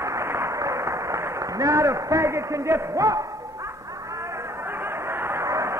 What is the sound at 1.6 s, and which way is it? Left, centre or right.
A man's voice, right.